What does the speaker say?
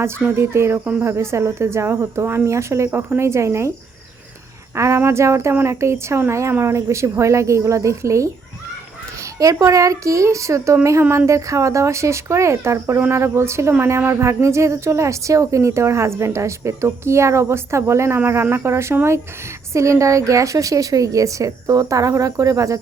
মাঝ নদীতে এরকমভাবে স্যালোতে যাওয়া হতো। আমি আসলে কখনোই যাই নাই, আর আমার যাওয়ার তেমন একটা ইচ্ছাও নাই, আমার অনেক বেশি ভয় লাগে এগুলো দেখলেই। এরপরে আর কি, তো মেহমানদের খাওয়া দাওয়া শেষ করে তারপরে ওনারা বলছিল, মানে আমার ভাগ্নি যেহেতু চলে আসছে ওকে নিতে ওর হাজব্যান্ড আসবে। তো কি আর অবস্থা বলেন, আমার রান্না করার সময় সিলিন্ডারের গ্যাসও শেষ হয়ে গিয়েছে। তো তাড়াহুড়া করে বাজার